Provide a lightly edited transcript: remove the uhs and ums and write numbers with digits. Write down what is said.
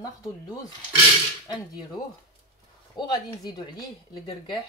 ناخذ اللوز نديروه وغادي نزيدو عليه الكركاع.